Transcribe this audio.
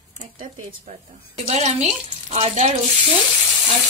একটা তেজপাতা। এবার আমি আদা, রসুন আর